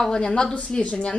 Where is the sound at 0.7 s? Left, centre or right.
Left.